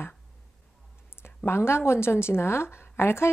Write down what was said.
망간 건전지나 알칼리.